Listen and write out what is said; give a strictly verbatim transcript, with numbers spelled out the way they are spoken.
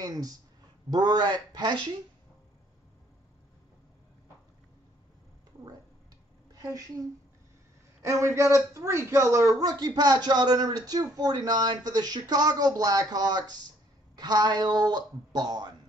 Brett Pesce. Brett Pesce. And we've got a three-color rookie patch auto number to two forty-nine for the Chicago Blackhawks, Kyle Bond.